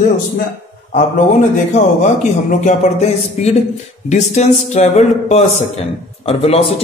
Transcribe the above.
उसमें आप लोगों ने देखा होगा कि हम लोग क्या पढ़ते हैं, speed distance travelled per second, और वेलोसिटी।